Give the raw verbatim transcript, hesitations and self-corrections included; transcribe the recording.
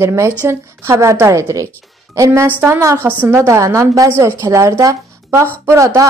Endirmək üçün xəbərdar edirik. Ermənistanın arxasında dayanan bəzi ölkələri də bax burada.